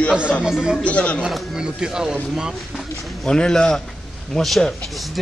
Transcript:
Pasi mingi, toza vraiment na communauté awa, vraiment. On est là, mon cher.